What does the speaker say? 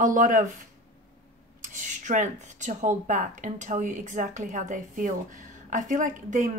A lot of strength to hold back and tell you exactly how they feel. I feel like they